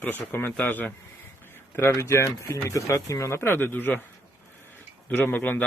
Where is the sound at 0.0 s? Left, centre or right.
Left.